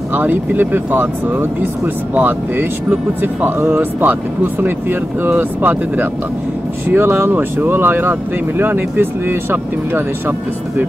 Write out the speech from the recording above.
Aripile pe față, discuri spate și plăcuțe spate, plus un etier spate dreapta. Și ăla, nu știu, ăla era 3 milioane, piesele 7 milioane 700 de.